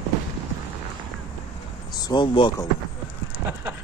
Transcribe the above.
Son boğa kaldı.